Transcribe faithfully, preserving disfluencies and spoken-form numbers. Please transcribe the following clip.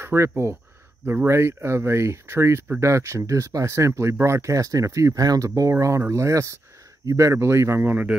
Triple the rate of a tree's production just by simply broadcasting a few pounds of boron or less, you better believe I'm gonna do.